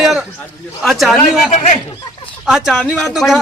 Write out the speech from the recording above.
યાર, આ ચારની વાત તો.